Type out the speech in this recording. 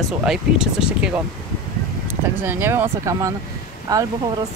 IP czy coś takiego. Także nie wiem, o co kaman. Albo po prostu.